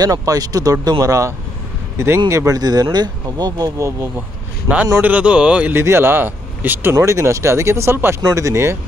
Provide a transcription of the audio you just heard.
ಏನಪ್ಪ ಇಷ್ಟು ದೊಡ್ಡ ಮರ, ಇದು ಹೆಂಗೆ ಬೆಳೆದಿದೆ ನೋಡಿ. ಅಬ್ಬಬ್ಬಬ್ಬಬ್ಬ. ನಾನು ನೋಡಿರೋದು ಇಲ್ಲಿ ಇದೆಯಲ್ಲ, ಇಷ್ಟು ನೋಡಿದ್ದೀನಿ ಅಷ್ಟೇ, ಅದಕ್ಕಿಂತ ಸ್ವಲ್ಪ ಅಷ್ಟು ನೋಡಿದ್ದೀನಿ.